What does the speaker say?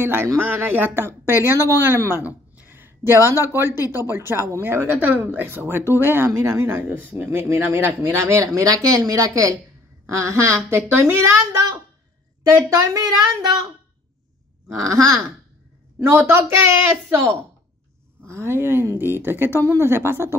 Y la hermana ya está peleando con el hermano. Llevando a cortito por chavo. Mira, que eso que tú veas, mira, mira, Dios mío, mira, mira, mira, mira, mira aquel, mira aquel. Ajá, te estoy mirando. Te estoy mirando. Ajá. No toque eso. Ay, bendito. Es que todo el mundo se pasa tocando.